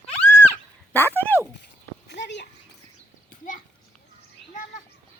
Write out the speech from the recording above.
દાંતડું.